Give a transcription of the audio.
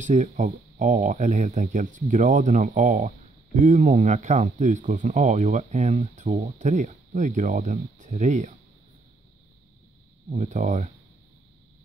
Av A, eller helt enkelt graden av A. Hur många kanter utgår från A? Jo, 1, 2, 3. Då är graden 3. Om vi tar